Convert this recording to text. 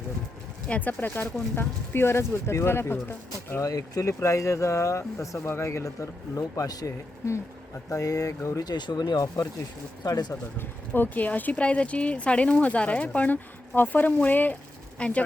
याचा प्रकार कोणता? प्युअरच बोलतात त्याला फक्त? Okay. Actually price याचा तसं बघायला गेलं तर 9500 आहे. आता हे गौरीच्या हिशोबाने, ऑफरच्या हिशोबाने 7500. ओके, अशी प्राईस याची 9500 आहे, पण ऑफरमुळे यांच्या.